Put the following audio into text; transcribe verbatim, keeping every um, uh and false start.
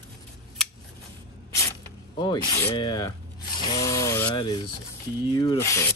Oh yeah. Oh, that is beautiful.